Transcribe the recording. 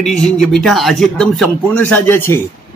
Medicine છે બેટા, આજે એકદમ સંપૂર્ણ સાજા છે.